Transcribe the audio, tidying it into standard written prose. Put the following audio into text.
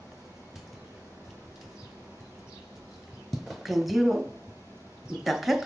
كنديروا الدقيق.